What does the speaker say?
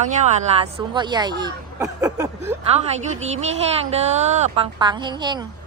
เอาเงี้ยหวานหลาดสูงกว่าใหญ่อีก เอาให้อยู่ดีมีแห้งเด้อ ปังปังๆเฮงเฮงๆ